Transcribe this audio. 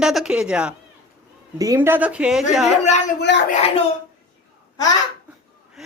তো খেয়ে যা, ডিমটা তো খেয়ে যা। ডিম রান্না বলে আমি আইনো। হ্যাঁ।